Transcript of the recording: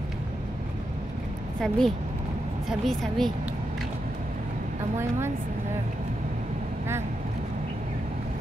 Sabi, sabi, sabi. Amo eman sundor na.